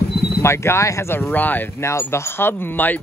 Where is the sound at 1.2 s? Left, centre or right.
Left.